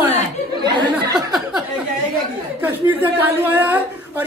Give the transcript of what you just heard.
कश्मीर से कालू आया है और।